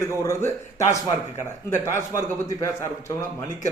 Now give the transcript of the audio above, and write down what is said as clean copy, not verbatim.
விடுறது டாஸ்மார்க் கடை. இந்த டாஸ்மாக்கை பற்றி பேச ஆரம்பிச்சோம்னா மணிக்கு.